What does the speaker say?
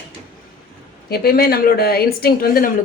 எப்பயுமே நம்மளோட இன்ஸ்டிங்க்ட் வந்து நம்மளுக்கு.